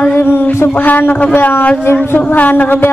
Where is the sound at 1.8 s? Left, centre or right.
Left.